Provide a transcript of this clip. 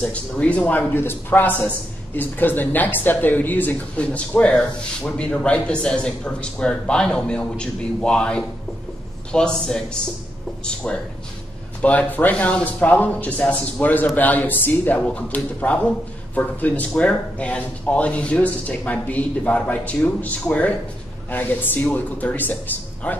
And the reason why we do this process is because the next step they would use in completing the square would be to write this as a perfect square binomial, which would be y plus 6 squared. But for right now, this problem, it just asks us what is our value of c that will complete the problem for completing the square. And all I need to do is just take my b divided by 2, square it, and I get c will equal 36. All right.